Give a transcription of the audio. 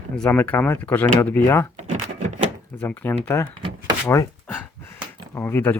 Zamykamy, tylko że nie odbija. Zamknięte. Oj. O, widać.